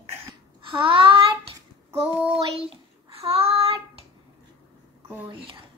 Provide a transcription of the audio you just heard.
Hot, cold, hot, cold.